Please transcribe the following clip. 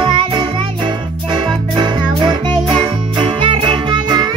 A los bailes y se compra una botella. Ya regala.